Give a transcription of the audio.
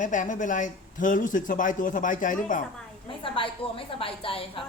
ไม่แปลกไม่เป็นไร เธอรู้สึกสบายตัวสบายใจหรือเปล่า ไม่สบายตัวไม่สบายใจค่ะ